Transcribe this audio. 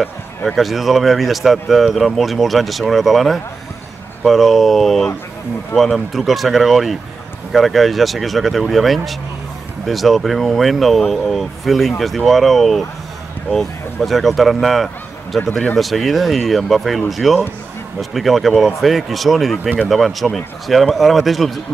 Quasi tota la meva vida he estat durant molts i molts anys a segona catalana, però quan em truca el Sant Gregori, encara que ja sé que és una categoria menys, des del primer moment el feeling que es diu ara, vaig veure que el tarannà ens entendríem de seguida i em va fer il·lusió, m'expliquen el que volen fer, qui són, i dic: vinga, endavant, som-hi. Sí, ara mateix.